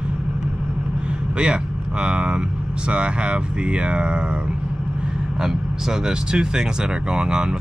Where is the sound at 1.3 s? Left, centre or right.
Right.